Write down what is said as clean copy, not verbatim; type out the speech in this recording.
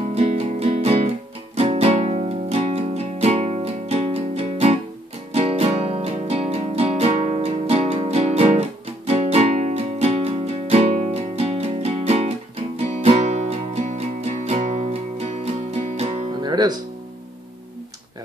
And there it is.